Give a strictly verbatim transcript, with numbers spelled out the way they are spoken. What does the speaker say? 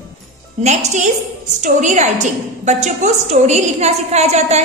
Next is story writing. बच्चों को story लिखना सिखाया जाता है।